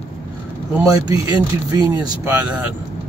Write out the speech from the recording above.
who might be inconvenienced by that.